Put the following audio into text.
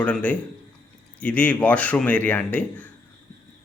చూడండి, ఇది washroom area అండి.